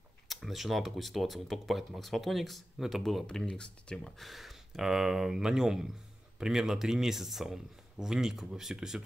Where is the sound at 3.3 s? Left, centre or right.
Centre.